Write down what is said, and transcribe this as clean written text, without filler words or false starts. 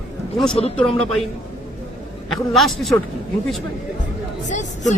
কোনো সদুত্তর আমরা পাইনি। এখন লাস্ট রিসোর্ট কি? ইমপিচমেন্ট। তো।